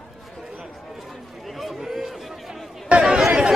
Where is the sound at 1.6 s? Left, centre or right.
Centre.